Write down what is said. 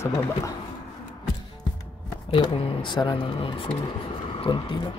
Sa baba. Ayokong sara ng full. Konti lang.